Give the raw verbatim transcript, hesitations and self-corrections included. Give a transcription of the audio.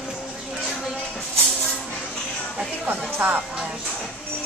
I think on the top, yeah.